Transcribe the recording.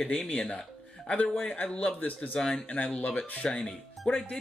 Macadamia nut. Either way, I love this design and I love it shiny. What I did